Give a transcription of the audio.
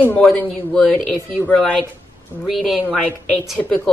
More than you would if you were like reading like a typical